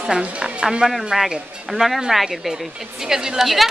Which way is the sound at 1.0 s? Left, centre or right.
Centre.